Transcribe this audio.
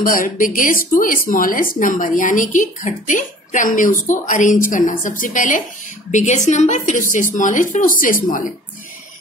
Biggest to smallest number, यानी कि घटते क्रम में उसको अरेंज करना। सबसे पहले बिगेस्ट नंबर, फिर उससे स्मॉलेस्ट, फिर उससे स्मॉलेस्ट।